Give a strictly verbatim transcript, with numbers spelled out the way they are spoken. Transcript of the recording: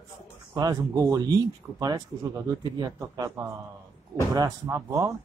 Quase um gol olímpico, parece que o jogador teria tocado a, o braço na bola.